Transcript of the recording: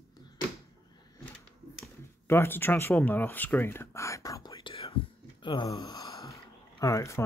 Do I have to transform that off screen? I probably do. Alright, fine.